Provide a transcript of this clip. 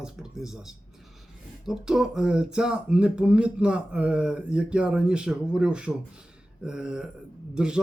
Транспортний засіб. Тобто ця непомітна, як я раніше говорив, що держава.